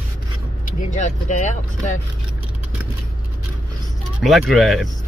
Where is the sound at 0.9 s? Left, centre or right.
Left.